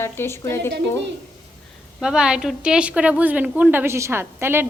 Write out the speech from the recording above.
Test করে দেখবো। বাবা একটু টেস্ট করে বুঝবেন কোনটা বেশি স্বাদ। তাহলে।